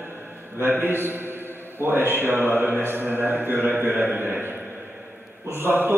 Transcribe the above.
və biz o əşyaları, nesneleri görə bilək. Uzaqda.